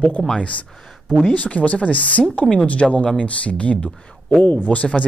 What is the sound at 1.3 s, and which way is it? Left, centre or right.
Speech, left.